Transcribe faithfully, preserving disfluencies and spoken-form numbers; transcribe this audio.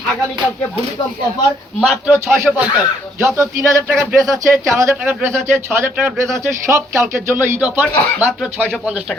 আগামীকালকে ভূমিকম্প অফার মাত্র ছয়শো পঞ্চাশ। যত তিন হাজার টাকার ড্রেস আছে, চার হাজার টাকার ড্রেস আছে, ছ হাজার টাকার ড্রেস আছে, সব কালকের জন্য ঈদ অফার মাত্র ছয়শো পঞ্চাশ টাকা।